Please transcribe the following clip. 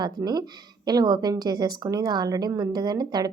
క్లాత్ని ఇలా ఓపెన్ చేసేసుకుని ఇది ఆల్రెడీ ముందుగానే తడిపి.